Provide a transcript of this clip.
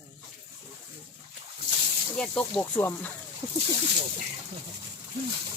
อย่าตกบกสวม